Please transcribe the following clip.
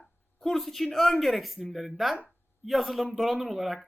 Kurs için ön gereksinimlerinden yazılım donanım olarak.